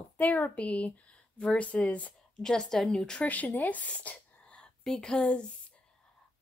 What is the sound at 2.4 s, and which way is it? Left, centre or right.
Speech, centre.